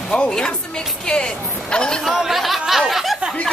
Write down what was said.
We have some mixed kids. Oh my God.